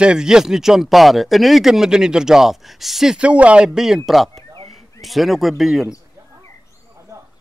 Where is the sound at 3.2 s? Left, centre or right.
Centre.